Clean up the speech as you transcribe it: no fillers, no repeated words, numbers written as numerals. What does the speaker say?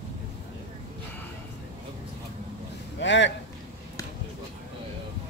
Back.